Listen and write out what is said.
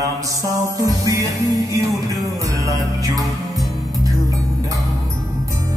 Làm sao tôi biết yêu đương là chốn thương đau?